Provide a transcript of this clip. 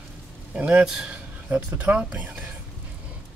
And that's the top end.